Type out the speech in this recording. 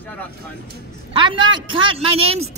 Shut up, cunt. I'm not cunt. My name's